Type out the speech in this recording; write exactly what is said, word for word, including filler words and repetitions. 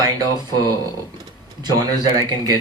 Kind of uh, genres that I can get.